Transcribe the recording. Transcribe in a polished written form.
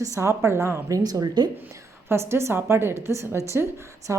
சாப்பிட்லாம் அப்படின்னு சொல்லிட்டு ஃபஸ்ட்டு சாப்பாடு எடுத்து வச்சு.